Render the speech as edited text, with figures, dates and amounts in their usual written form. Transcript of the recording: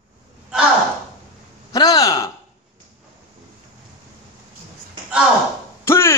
하나, 둘.